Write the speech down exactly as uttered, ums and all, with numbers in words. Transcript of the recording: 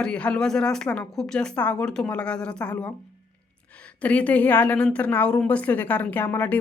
हलवा जर असला ना, खूप जास्त आवडतो मला गाजराचा हलवा. तर इथे हे आल्यानंतर ना आवरून बसले होते, कारण की आम्हाला.